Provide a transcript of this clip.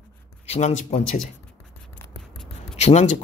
중앙집권 체제.